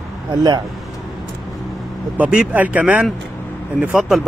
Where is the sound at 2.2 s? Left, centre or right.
Right.